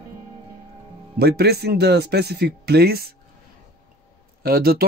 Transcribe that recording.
By pressing the specific place, the